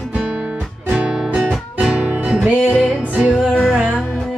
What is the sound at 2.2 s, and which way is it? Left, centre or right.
Music, right.